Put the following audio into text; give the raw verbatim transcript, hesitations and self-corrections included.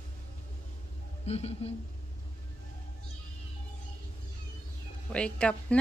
Wake up na.